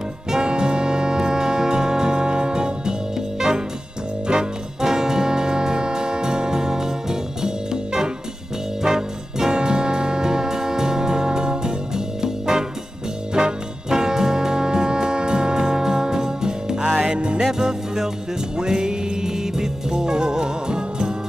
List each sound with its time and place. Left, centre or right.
0.4 s music: right
17.4 s music: centre